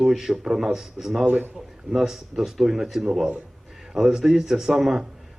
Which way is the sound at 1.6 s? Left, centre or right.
Centre.